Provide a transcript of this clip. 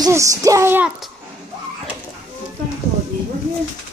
Stay at. Thank God you were here.